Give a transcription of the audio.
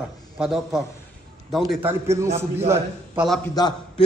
Pra dar um detalhe pra ele não subir lá, pra lapidar.